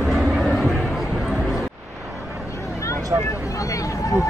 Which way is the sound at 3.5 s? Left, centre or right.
Left.